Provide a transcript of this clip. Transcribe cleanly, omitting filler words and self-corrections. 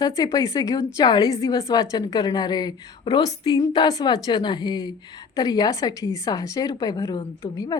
चे पैसे घेऊन 40 दिवस वाचन करणार आहे. रोज 3 तास वाचन आहे. तर यासाठी 600 रुपये भरून तुम्ही.